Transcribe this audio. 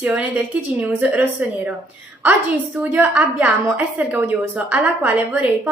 Del TG News Rossonero. Oggi in studio abbiamo Esther Gaudioso, alla quale vorrei